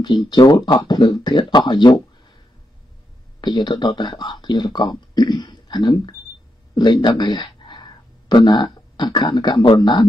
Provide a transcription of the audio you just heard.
ចេញចូលអស់ភ្លើងធាតុអស់អាយុគេយកទៅដុតដែរអស់គេយកទៅកប់អាហ្នឹងលែងដឹងអីហើយប៉ុន្តែអខណកមរណៈ។